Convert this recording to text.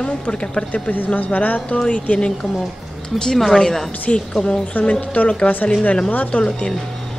Porque aparte pues es más barato y tienen como muchísima variedad. Sí, como usualmente todo lo que va saliendo de la moda, todo lo tienen.